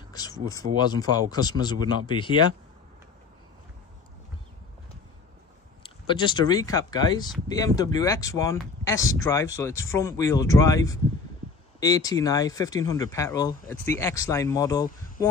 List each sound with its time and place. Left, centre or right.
0.1 s a sound: centre
0.7 s speech: centre
6.0 s speech: centre